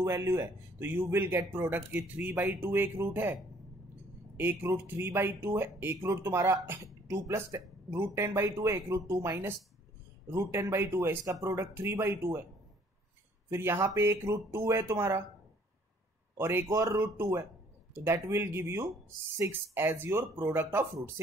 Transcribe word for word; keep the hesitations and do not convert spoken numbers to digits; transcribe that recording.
Value है तो you will get product की three by two एक रूट है, एक root three by two है, एक रूट तुम्हारा two plus root ten by two है, एक root two minus root ten by two है, इसका product three by two है। फिर यहां पे एक रूट टू है तुम्हारा और एक और रूट टू है, तो that will give you six as your product of root.